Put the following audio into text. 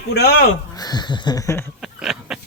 กูเด้อ